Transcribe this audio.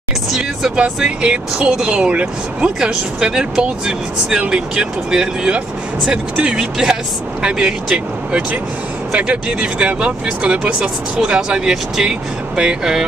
Ce qui vient de se passer est trop drôle. Moi, quand je prenais le pont du tunnel Lincoln pour venir à New York, ça nous coûtait 8 piastres américains, ok? Fait que là, bien évidemment, puisqu'on n'a pas sorti trop d'argent américain, ben,